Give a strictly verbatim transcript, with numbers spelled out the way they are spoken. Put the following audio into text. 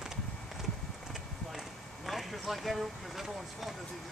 Like Well, because like every, because everyone's phone does the exact.